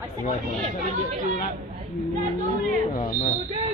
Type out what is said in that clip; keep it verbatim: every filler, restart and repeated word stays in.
Oh, no.